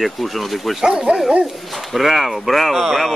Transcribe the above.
Accusano di questo. Bravo, bravo, bravo.